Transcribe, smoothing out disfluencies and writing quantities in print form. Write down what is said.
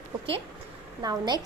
Okay, now next.